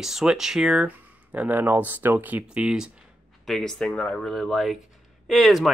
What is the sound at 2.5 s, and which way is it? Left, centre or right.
Speech, centre.